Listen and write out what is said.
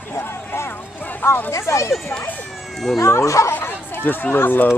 A little low. Just a little low.